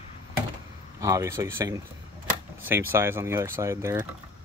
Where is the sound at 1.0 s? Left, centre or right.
Centre.